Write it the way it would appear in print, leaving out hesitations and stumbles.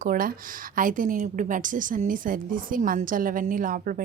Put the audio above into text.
కూడా. అయితే నేను ఇప్పుడు బెడ్షీట్స్ అన్నీ సర్దేసి మంచాలు అవన్నీ లోపల.